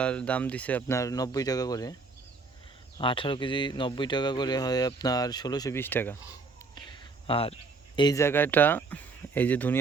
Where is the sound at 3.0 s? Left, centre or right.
Centre.